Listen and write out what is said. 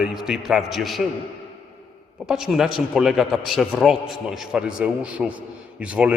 I w tej prawdzie żył. Popatrzmy, na czym polega ta przewrotność faryzeuszów i zwolenników.